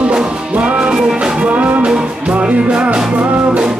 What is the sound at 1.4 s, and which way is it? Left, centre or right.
Music, right.